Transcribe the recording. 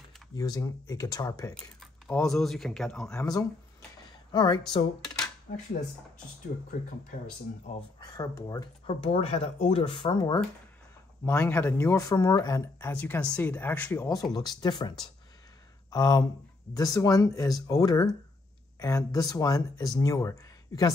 using a guitar pick. All those you can get on Amazon. All right, so actually let's just do a quick comparison of her board. Her board had an older firmware. Mine had a newer firmware, and as you can see, it actually also looks different. This one is older and this one is newer. You can